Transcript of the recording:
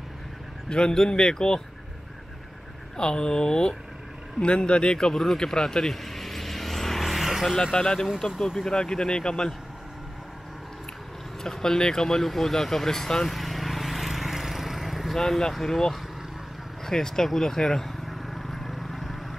ژوندون به کو او نن د دې قبرونو کې پراته دي. بس الله تعالی دې موږ ته توفیق راکړي د نیک عمل، چې خپل نیک عمل وکړو. دا قبرستان ځان له اخر وخت ښایسته کړو د خیره.